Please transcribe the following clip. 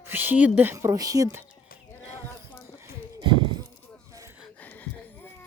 Вхід, прохід.